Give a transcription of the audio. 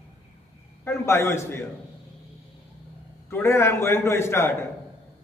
and biosphere. Today I am going to start.